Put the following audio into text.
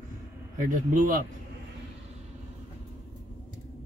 It just blew up.